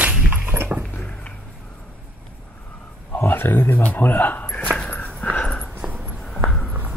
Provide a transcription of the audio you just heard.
好，这个地方破了。